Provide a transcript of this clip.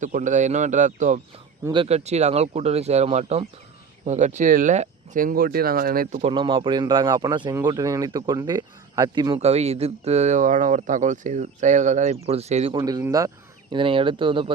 கொண்டது என்னவென்ற அர்த்தம், உங்கள் கட்சி நாங்கள் கூட்டணி சேர மாட்டோம், உங்கள் கட்சியில் இல்லை செங்கோட்டையை நாங்கள் இணைத்து கொண்டோம் அப்படின்றாங்க. அப்போனா செங்கோட்டையை இணைத்து கொண்டு அதிமுகவை எதிர்த்துவான ஒரு தகவல் செயல்கள் தான் இப்பொழுது செய்து கொண்டிருந்தார். இதனை அடுத்து வந்து.